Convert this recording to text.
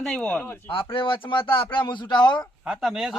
નહીં હોય. આપણે વચમાં હતા, આપણે આમ છૂટા હો. હા, તમે.